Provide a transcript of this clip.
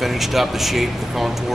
Finished up the shape, the contour.